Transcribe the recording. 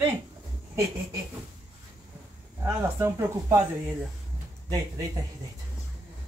Vem. Ah, nós estamos preocupados eu e ele. Deita, deita aí, deita.